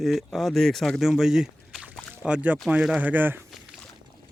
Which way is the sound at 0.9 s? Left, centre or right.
Centre.